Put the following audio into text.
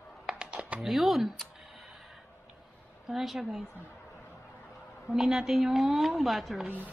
Ayun. Ito na siya, guys. Kunin natin yung battery.